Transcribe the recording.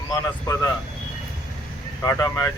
అనుమానాస్పద టాటా మ్యాజిక్.